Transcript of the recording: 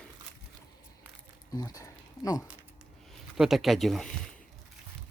От. Ну, то таке діло.